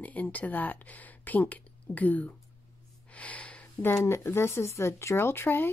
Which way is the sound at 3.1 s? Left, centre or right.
Centre.